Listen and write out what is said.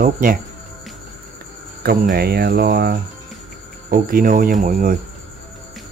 Tốt nha. Công nghệ loa Okino nha mọi người.